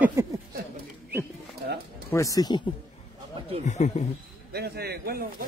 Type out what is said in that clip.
Pues sí. Déjese, bueno.